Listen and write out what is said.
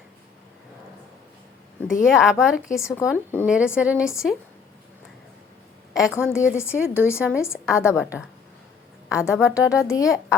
দিয়ে আবার কিছুক্ষণ নেড়ে চেড়ে নিচ্ছি। এখন দিয়ে দিচ্ছি 2 চামচ আদা বাটা। আদা বাটাটা দিয়ে।